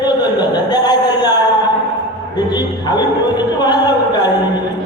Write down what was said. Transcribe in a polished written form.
चालला सध्या काय चालला? त्याची खावी त्याची वाहन लागून गाडी.